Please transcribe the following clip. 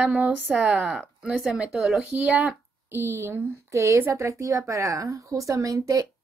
Vamos a nuestra metodología y que es atractiva para justamente.